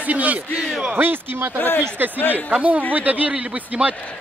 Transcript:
Семьи. Вы из кинематографической семьи. Кому вы доверили бы снимать?